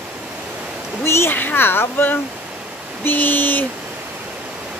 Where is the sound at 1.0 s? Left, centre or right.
Left.